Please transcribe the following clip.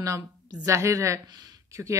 होना जाहिर है, क्योंकि।